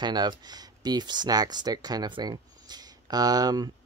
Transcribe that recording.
Kind of beef snack stick kind of thing.